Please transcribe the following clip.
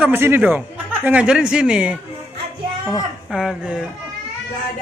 Sama sini dong. Yang ngajarin sini. Ajar. Ada.